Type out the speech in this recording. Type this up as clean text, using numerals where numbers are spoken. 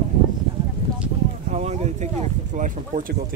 How long did it take you to fly from Portugal to